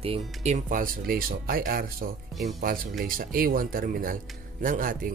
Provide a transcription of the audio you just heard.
Impulse relay. So IR, so impulse relay sa A1 terminal ng ating